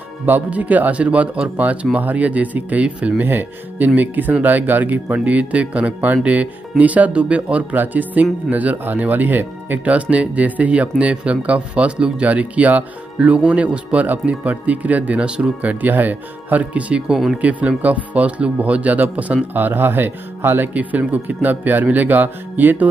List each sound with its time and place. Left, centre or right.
0.3 s speech: right